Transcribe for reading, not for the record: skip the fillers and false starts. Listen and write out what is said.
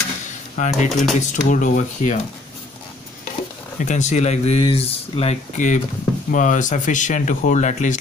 and it will be stored over here. You can see like this is like sufficient to hold at least.